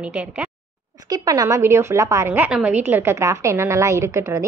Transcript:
பண்ணிகிட்டே இருக்கேன். ஸ்கிப் பண்ணாமல் வீடியோ ஃபுல்லாக பாருங்கள். நம்ம வீட்டில் இருக்க கிராஃப்ட் என்னென்னலாம் இருக்குன்றது.